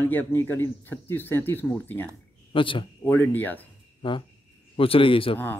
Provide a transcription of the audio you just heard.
की अपनी करीब 36-37 मूर्तियां हैं। अच्छा। ऑल इंडिया से। हाँ, वो चली गई सब। हाँ।